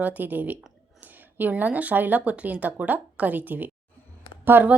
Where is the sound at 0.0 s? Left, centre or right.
Right.